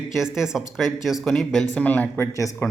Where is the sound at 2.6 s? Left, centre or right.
Left.